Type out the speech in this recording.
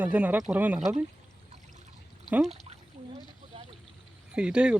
అదేనారా కురమేనారా అది? ఇదే.